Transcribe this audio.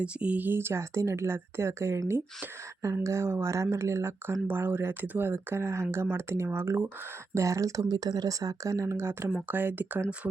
ಈಗೀಗ ಜಾಸ್ತಿ ನಡಿಲತ್ತೈತಿ, ಅದಕ್ಕೆ ಎಣ್ಣೆ. ನಂಗೆ ಆರಾಮಿರಲಿಲ್ಲ, ಕಣ್ಣು ಭಾಳ ಉರಿಯತ್ತಿದ್ವು. ಅದಕ್ಕೆ ನಾನು ಹಂಗೆ ಮಾಡ್ತೀನಿ ಯಾವಾಗಲೂ. ಬ್ಯಾರಲ್ ತುಂಬಿತ್ತಂದ್ರೆ ಸಾಕು, ನನಗೆ ಆ ಥರ ಮುಖ ಎದ್ದು ಕಣ್ಣು ಫುಲ್.